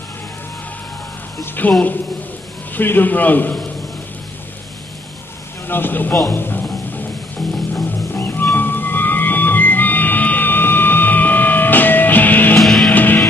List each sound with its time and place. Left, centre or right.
1.6 s a man's voice: left
5.7 s a sound: left
6.2 s a man's voice: left
7.7 s music: left
12.5 s music: centre
12.9 s music: left